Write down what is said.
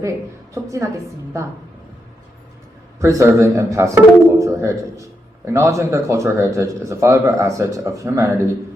촉진하겠습니다. Preserving and passing on cultural heritage. Acknowledging that cultural heritage is a valuable asset of humanity.